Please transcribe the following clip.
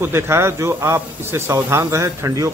को दिखाया, जो आप इससे सावधान रहें, ठंडियों।